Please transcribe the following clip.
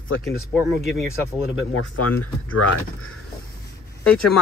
Flick into sport mode, giving yourself a little bit more fun drive. HMI.